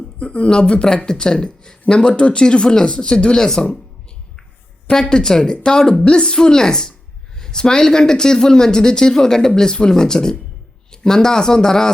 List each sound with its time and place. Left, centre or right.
0.2 s speech: left
4.9 s speech: centre